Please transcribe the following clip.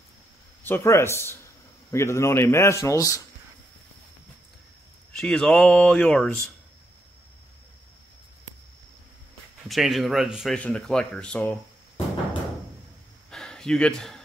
So Chris, we get to the No Name Nationals. She is all yours. I'm changing the registration to collector, so you get